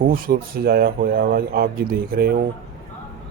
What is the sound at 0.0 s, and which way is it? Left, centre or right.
Speech, right.